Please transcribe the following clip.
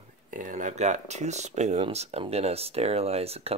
And I've got two spoons. I'm going to sterilize a couple.